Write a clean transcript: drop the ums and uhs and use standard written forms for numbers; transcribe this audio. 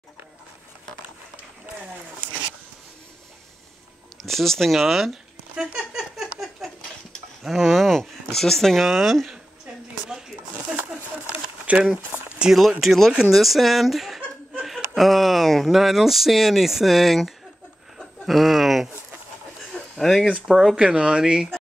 Is this thing on? I don't know. Is this thing on? Jen, do you look in? Jen, do you look in this end? Oh, no, I don't see anything. Oh. I think it's broken, honey.